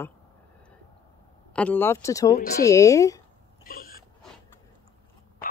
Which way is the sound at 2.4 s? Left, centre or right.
Left.